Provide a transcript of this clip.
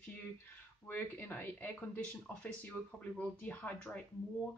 If you work in an air-conditioned office, you will probably dehydrate more.